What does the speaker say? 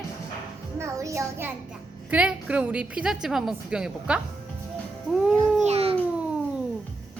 엄마, 우리 여기 앉자. 그래? 그럼 우리 피자집 한번 구경해 볼까? 오.